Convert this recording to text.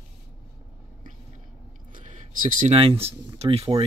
69 3/4.